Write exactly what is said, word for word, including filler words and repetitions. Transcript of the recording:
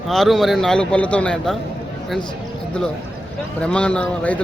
ఆరు మరియు నాలుగు పళ్ళతో ఉన్నాయంట ఫ్రెండ్స్ ఎద్దులు. బ్రహ్మంగా రైతులు.